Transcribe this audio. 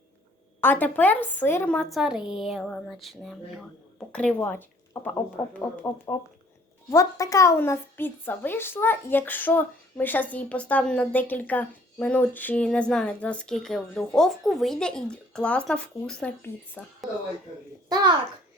А тепер сир моцарелла почнемо його покривати. Опа, оп, оп, оп, оп, оп. Вот така у нас піца вийшла. Якщо ми зараз її поставимо на декілька минут чи не знаю за скільки в духовку, вийде і класна вкусна піца. Так.